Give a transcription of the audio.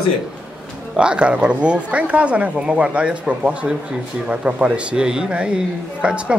Fazer? Ah, cara, agora eu vou ficar em casa, né? Vamos aguardar aí as propostas aí, o que vai para aparecer aí, né? E ficar descansando.